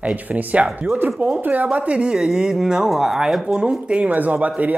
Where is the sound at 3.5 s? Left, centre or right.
Centre.